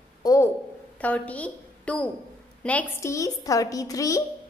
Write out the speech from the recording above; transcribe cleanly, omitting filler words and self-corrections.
O, 32. Next is 33.